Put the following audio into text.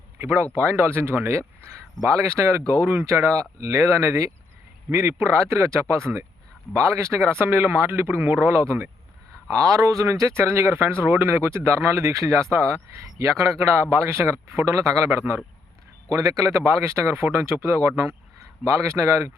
ఇప్పుడు ఒక పాయింట్ ఆలోచించుకోండి, బాలకృష్ణ గారు గౌరవించాడా లేదా అనేది మీరు ఇప్పుడు రాత్రిగా చెప్పాల్సింది. బాలకృష్ణ గారు అసెంబ్లీలో మాట్లాడి ఇప్పుడు 3 రోజులు అవుతుంది. ఆ రోజు నుంచే చిరంజీవి గారి ఫ్యాన్స్ రోడ్డు మీదకి వచ్చి ధర్నాలు దీక్షలు చేస్తా ఎక్కడెక్కడ బాలకృష్ణ గారి ఫోటోలు తగలబెడుతున్నారు. కొన్ని దిక్కలైతే బాలకృష్ణ గారి ఫోటోని చెప్పుతో కొట్టడం, బాలకృష్ణ గారి